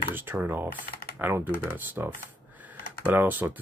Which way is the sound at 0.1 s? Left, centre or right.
Right.